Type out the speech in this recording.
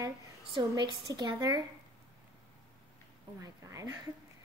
So mixed together. Oh my god.